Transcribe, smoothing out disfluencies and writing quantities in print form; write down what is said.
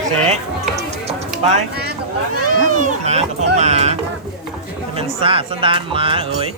เสะ ไป หมากับพ่อหมา จะเป็นซาสันดานหมาเอ๋ย